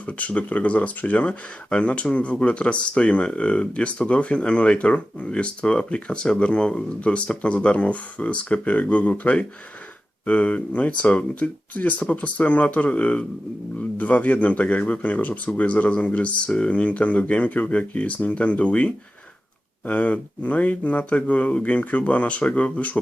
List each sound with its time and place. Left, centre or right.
0.0 s speech: left